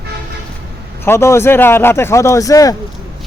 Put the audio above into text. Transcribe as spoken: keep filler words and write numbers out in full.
খাওয়া দাওয়া হয়েছে? রাতে খাওয়া দাওয়া হয়েছে?